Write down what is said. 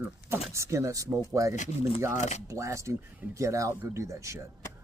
Fucking skin that smoke wagon, hit him in the eyes, blast him, and get out. Go do that shit.